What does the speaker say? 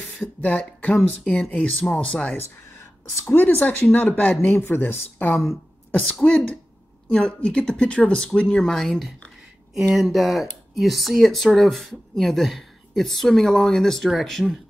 That comes in a small size. Squid is actually not a bad name for this. A squid, you know, you get the picture of a squid in your mind, and you see it sort of, you know, it's swimming along in this direction.